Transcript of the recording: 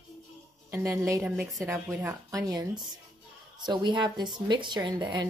And then later mix it up with our onions. So we have this mixture in the end.